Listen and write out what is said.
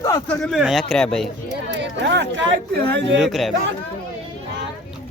नया क्रैब है, blue crab.